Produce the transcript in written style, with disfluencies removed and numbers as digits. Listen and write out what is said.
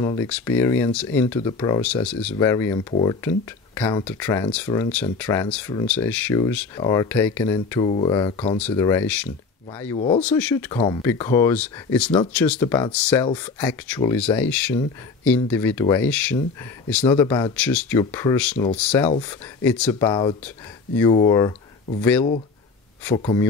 Experience into the process is very important. Countertransference and transference issues are taken into consideration. Why you also should come, because it's not just about self-actualization, individuation. It's not about just your personal self. It's about your will for community.